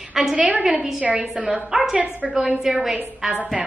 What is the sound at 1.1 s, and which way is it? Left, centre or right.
Speech, right.